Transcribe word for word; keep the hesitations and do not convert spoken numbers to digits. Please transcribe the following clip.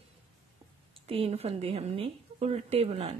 तीन फंदे हमने उल्टे बनाने।